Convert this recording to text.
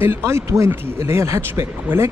ال i20 اللي هي الهاتشباك. ولكن.